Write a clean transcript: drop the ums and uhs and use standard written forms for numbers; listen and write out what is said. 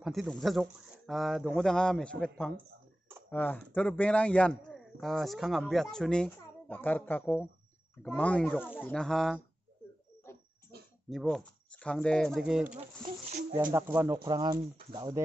Panti dongjajok, dongode anga mesoketpang. To ripengrang ian skang ambi atchuni daka rikako gimangengjok inaha. Nibo skangde indake ian dakgipa nokrangan da·ode.